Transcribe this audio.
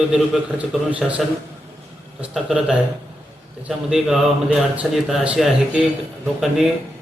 रुपये खर्च करून शासन रस्ता करत आहे. त्याच्यामध्ये गावामध्ये अडचण येत अशी आहे की लोकांनी.